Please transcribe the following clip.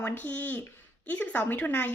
วันที่ 22 มิถุนาย